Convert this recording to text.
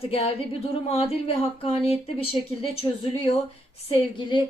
Geldi. Bir durum adil ve hakkaniyetli bir şekilde çözülüyor sevgili.